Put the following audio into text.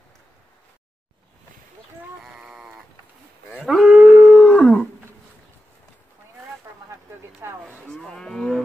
Look her up. Clean her up or I'm going to have to go get towels. She's cold.